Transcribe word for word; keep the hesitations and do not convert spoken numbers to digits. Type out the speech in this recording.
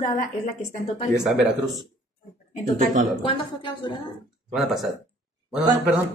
Es la que está en total. Y está en Veracruz. En total. En total. ¿Cuándo fue clausurada? Semana pasada. Bueno, no, perdón.